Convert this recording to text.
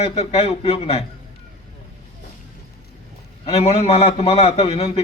तर काही उपयोग नाही. आणि म्हणून मला तुम्हाला आता विनंती.